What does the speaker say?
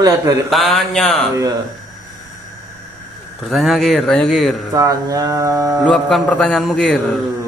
Lihat dari Tanya. Oh, iya. Bertanya Kir, ayo Kir. Tanya. Luapkan pertanyaanmu Kir.